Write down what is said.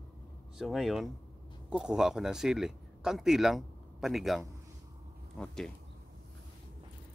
So ngayon, kukuha ako ng sili. Kaunti lang, panigang. Okay.